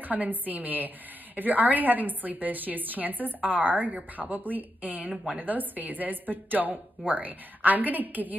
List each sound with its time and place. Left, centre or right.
0.0 s a woman's voice: right